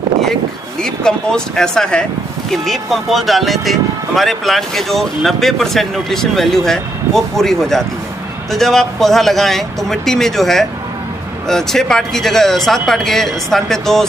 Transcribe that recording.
ये एक leaf compost ऐसा है कि लीफ कंपोस्ट डालने से हमारे प्लांट के जो 90% न्यूट्रिशन वैल्यू है वो पूरी हो जाती है। तो जब आप पौधा लगाएं तो मिट्टी में जो है 6 पार्ट की जगह 7 पार्ट के स्थान पे 2,